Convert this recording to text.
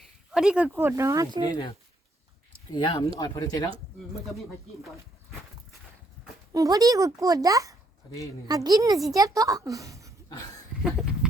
พอดีกดๆเนาะ นี่เนี่ย ยามันอ่อนพอดีแล้ว มันจะมีไผจิ้มก่อน พอดีกดๆนะ พอดีนี่ หากินน่ะสิเจ็บท้อง